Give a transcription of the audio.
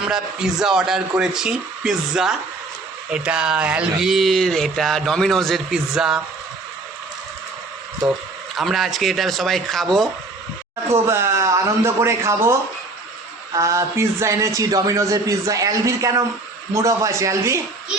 আমরা pizza order করেছি, pizza. এটা অ্যালভির, এটা ডমিনোজের পিৎজা। তো আমরা আজকে এটা সবাই খাবো, খুব আনন্দ করে খাবো। পিৎজা এনেছি, ডমিনোজের পিৎজা। অ্যালভির কেন মুড অফ আছে? অ্যালভি?